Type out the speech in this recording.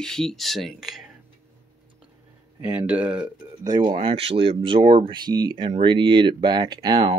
Heat sink, and they will actually absorb heat and radiate it back out.